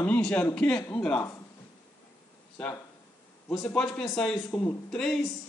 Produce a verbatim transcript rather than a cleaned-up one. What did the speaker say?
Mim gera o quê? Um grafo. Certo? Você pode pensar isso como três.